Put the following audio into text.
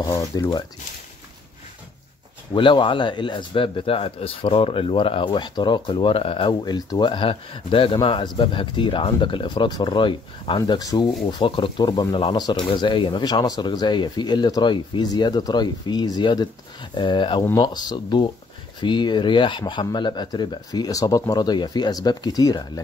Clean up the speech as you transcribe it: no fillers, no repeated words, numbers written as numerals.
دلوقتي. ولو على الأسباب بتاعة اصفرار الورقة واحتراق الورقة أو التوائها، ده يا جماعة أسبابها كتير. عندك الإفراط في الري، عندك سوء وفقر التربة من العناصر الغذائية، مفيش عناصر غذائية، في قلة ري، في زيادة ري، في زيادة أو نقص ضوء، في رياح محملة بأتربة، في إصابات مرضية، في أسباب كتيرة.